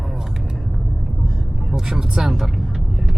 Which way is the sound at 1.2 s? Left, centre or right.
Centre.